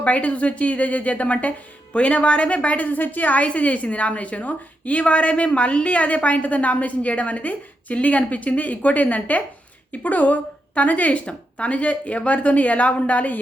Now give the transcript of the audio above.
బయట చూసి వచ్చి ఇదే చేద్దామంటే పోయిన వారమే బయట చూసి వచ్చి ఆయుష చేసింది నామినేషను. ఈ వారమే మళ్ళీ అదే పాయింట్తో నామినేషన్ చేయడం అనేది చిల్లిగా అనిపించింది. ఇంకోటి ఏంటంటే ఇప్పుడు తనుజ ఇష్టం, తనుజ ఎవరితోని ఎలా ఉండాలి,